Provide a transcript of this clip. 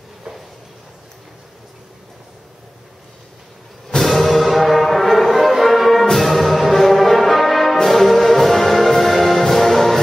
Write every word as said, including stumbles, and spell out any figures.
(no speech)